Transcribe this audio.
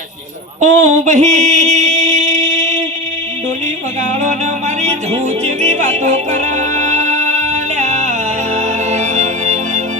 ઓ ભાઈ, ડોલી વગાડો ને મારી જહુ જેવી વાતો કરાલ્યા.